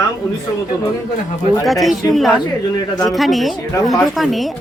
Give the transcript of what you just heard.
ওর কাছেই শুনলাম এখানে ওই দোকানে।